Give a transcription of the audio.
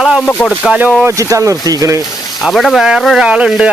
ആളാവുമ്പോ കൊടുക്കാലോ വെച്ചിട്ടാ നിർത്തിക്കണ്. അവിടെ വേറൊരാളുണ്ട്.